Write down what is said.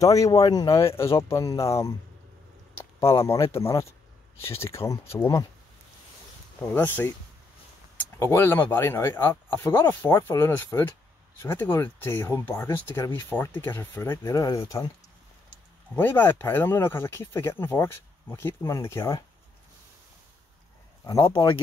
Doggy warden now is up in Ballymoney at the minute. She's to come. It's a woman. So let's see. We're going to Limavady now. I forgot a fork for Luna's food. So I had to go to Home Bargains to get a wee fork to get her food out later out of the tin. I'm going to buy a pair of them, Luna, because I keep forgetting forks. We'll keep them in the car. And not bother.